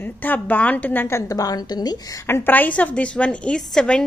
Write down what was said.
ఎంత బాగుంటుందంటే అంత బాగుంటుంది. And price of this one is 7.